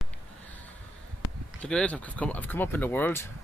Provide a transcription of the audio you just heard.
Look at it, I've come up in the world.